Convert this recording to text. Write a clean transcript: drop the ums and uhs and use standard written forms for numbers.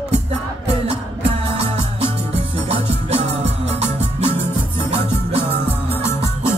Tape lame. Sega tchoula, nou donn zot sega tchoula.